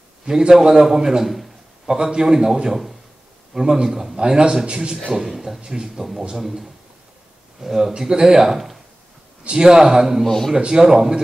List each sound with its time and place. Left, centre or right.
0.5 s a man's voice: right
5.1 s a man's voice: centre
6.3 s a man's voice: centre
9.6 s a man's voice: right
10.2 s speech: centre
10.8 s a man's voice: centre